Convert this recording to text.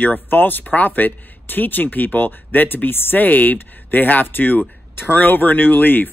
You're a false prophet teaching people that to be saved, they have to turn over a new leaf.